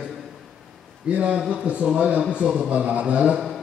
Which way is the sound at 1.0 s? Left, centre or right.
Right.